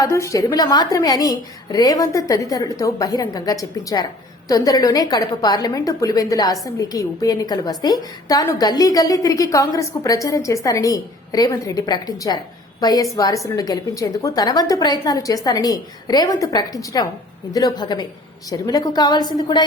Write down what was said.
కాదు, షర్మిల మాత్రమే అని రేవంత్ తదితరులతో బహిరంగంగా చెప్పించారు. తొందరలోనే కడప పార్లమెంటు, పులివెందుల అసెంబ్లీకి ఉప ఎన్నికలు వస్తే తాను గల్లీ గల్లీ తిరిగి కాంగ్రెస్ కు ప్రచారం చేస్తానని రేవంత్ రెడ్డి ప్రకటించారు. వైఎస్ వారసులను గెలిపించేందుకు తన వంతు ప్రయత్నాలు చేస్తానని రేవంత్ ప్రకటించడం ఇందులో భాగమే. షర్మిలకు కావాల్సింది కూడా.